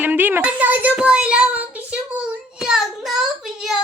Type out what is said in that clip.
Değil mi? Anne acaba Ela bir şey bulacak. Ne yapacağım?